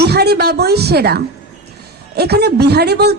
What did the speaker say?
বিহারি বাবুই সেরা। এখানে বিহারি বলতে